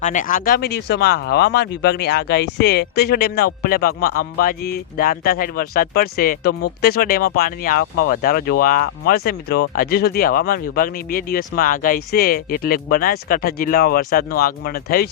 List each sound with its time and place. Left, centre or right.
0.0 s speech: left